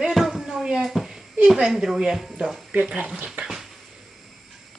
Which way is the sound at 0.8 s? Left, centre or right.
Centre.